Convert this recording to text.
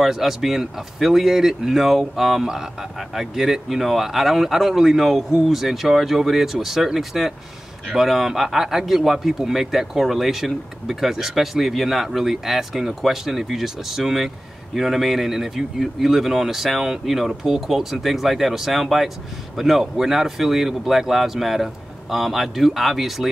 As us being affiliated, no. I get it. You know, I don't really know who's in charge over there to a certain extent, but I get why people make that correlation, because especially if you're not really asking a question, if you're just assuming, you know what I mean? And if you living on the sound, you know, the pull quotes and things like that, or sound bites. But no, we're not affiliated with Black Lives Matter. I do obviously.